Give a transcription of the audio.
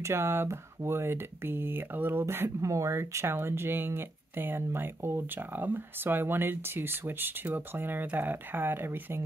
Job would be a little bit more challenging than my old job, so I wanted to switch to a planner that had everything.